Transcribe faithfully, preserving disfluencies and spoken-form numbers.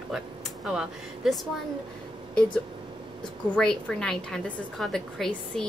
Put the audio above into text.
What? Oh well. This one is great for nighttime. This is called the Kracie.